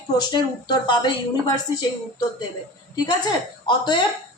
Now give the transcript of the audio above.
প্রশ্নের উত্তর পাবে, ইউনিভার্সই সেই উত্তর দেবে, ঠিক আছে? অতএব।